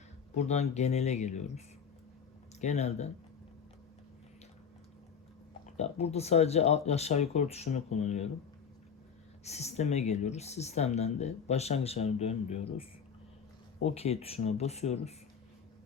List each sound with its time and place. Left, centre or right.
0.3 s speech: left
5.7 s speech: centre
9.4 s speech: left
13.8 s speech: centre